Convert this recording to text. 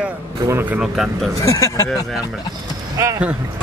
Qué bueno que no cantas, me de hambre.